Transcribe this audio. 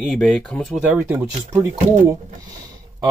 eBay. It comes with everything, which is pretty cool.